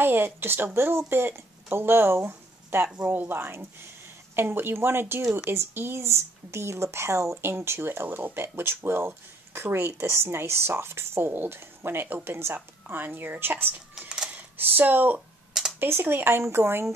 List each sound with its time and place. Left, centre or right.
0.0 s a woman's voice: right
13.9 s cash register: centre
14.3 s speech: right